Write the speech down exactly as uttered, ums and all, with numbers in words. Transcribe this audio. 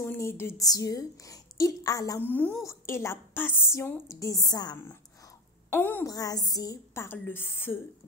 De Dieu, il a l'amour et la passion des âmes, embrasé par le feu.